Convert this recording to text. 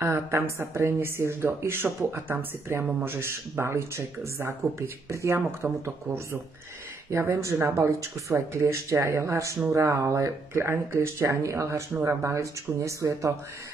A tam sa prenesieš do e-shopu a tam si priamo môžeš balíček zakúpiť priamo k tomuto kurzu. Ja viem, že na balíčku sú aj kliešte, aj LH šnúra, ale ani kliešte, ani LH šnúra v balíčku nie sú. Je to